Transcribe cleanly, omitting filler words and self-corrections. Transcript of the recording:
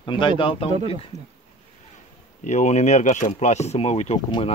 Îmi dai de alta un pic? Da. Eu unii merg așa, îmi place să mă uit eu cu mâna.